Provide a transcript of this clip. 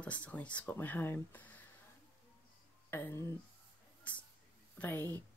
I still need to support my home. And they